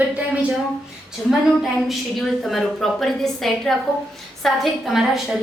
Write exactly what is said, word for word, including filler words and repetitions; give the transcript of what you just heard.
ટાઈમે જમો, જમવાનો ટાઈમ શેડ્યુલ તમારો પ્રોપર રીતે સેટ રાખો, સાથે જ તમારા શરીર.